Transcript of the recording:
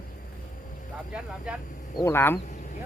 หลามยันหลามยัน โอ้หลาม